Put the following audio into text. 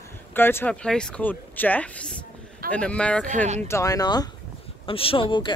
Go to a place called Jeff's, an American diner. I'm sure we'll get